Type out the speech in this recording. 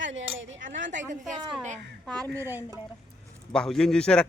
అనేది అన్నం అంతా అవుతుంది చేసుకుంటే. తారుమీరు అయింది లేరా. బాహు ఏం చేశారు?